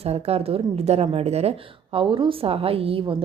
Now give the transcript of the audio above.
ಸರ್ಕಾರದವರು ನಿರ್ಧಾರ ಮಾಡಿದ್ದಾರೆ. ಅವರು ಸಹ ಈ ಒಂದು.